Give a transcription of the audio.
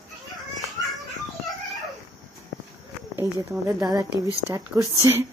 এই যে তোমাদের দাদা টিভি স্টার্ট করছে।